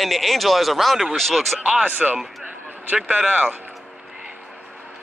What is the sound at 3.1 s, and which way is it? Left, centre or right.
Speech, right.